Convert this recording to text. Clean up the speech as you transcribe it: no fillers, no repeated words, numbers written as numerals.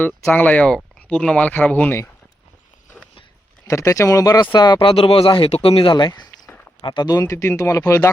चांगला यावं, पूर्ण माल खराब होऊ नये. तर त्याच्यामुळे बराचसा प्रादुर्भाव जो आहे तो कमी झाला आहे. आता 2 ते 3 तुम्हाला फळ.